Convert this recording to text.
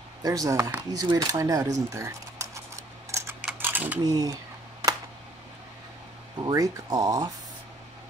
There's a easy way to find out, isn't there? Let me break off.